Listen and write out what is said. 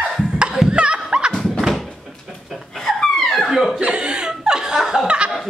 Are you okay?